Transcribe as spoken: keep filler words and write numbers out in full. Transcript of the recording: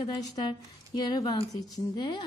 Arkadaşlar yara bantı içinde.